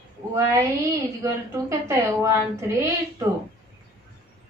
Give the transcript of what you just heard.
Y equal to କେତେ? 132।